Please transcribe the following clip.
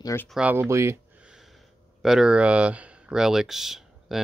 There's probably better relics than